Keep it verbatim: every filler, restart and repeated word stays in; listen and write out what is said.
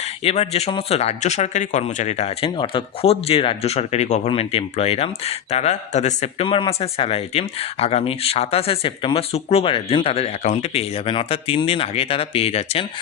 এবার যে সমস্ত রাজ্য সরকারি কর্মচারীরা আছেন, অর্থাৎ খোদ যে রাজ্য সরকারি গভর্নমেন্ট এমপ্লয়িরা, তারা তাদের সেপ্টেম্বর মাসের স্যালারিটি আগামী সাতাশে সেপ্টেম্বর শুক্রবারের দিন তাদের অ্যাকাউন্টে পেয়ে যাবেন, অর্থাৎ তিন দিন আগে তারা পেয়ে যাচ্ছেন।